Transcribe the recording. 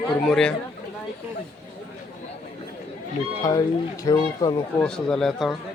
कुरमुऱ्या. मिठाई घेऊ का नको असं झालं आता.